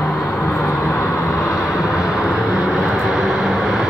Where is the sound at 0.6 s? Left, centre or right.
Left.